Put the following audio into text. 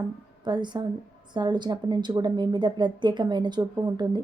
10 సంవత్సరాలు వచ్చినప్పటి నుంచి కూడా మీ మీద ప్రత్యేకమైన చూపు ఉంటుంది.